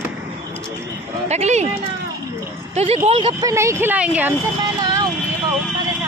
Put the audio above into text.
टकली तुझे गोलगप्पे नहीं खिलाएंगे हम। मैं ना आऊंगी, बहुत।